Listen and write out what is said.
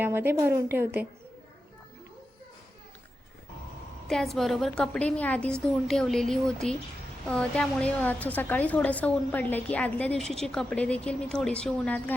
मध्ये भरून ठेवते. त्याचबरोबर कपडे मी आधीच धुवून ठेवलेली होती, त्यामुळे सकाळी थोडंसं ऊन पडलं की आदल्या दिवशीची कपडे देखील मी थोडीशी उन्हात.